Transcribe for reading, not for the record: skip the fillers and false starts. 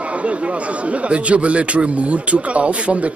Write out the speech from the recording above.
The jubilatory mood took off from the